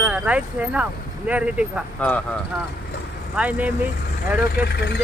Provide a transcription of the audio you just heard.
Rights है ना clarity का। हाँ। हाँ, my name is advocate Sanjay.